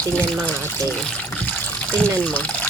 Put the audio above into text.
Tingnan mga ate. Tingnan mo.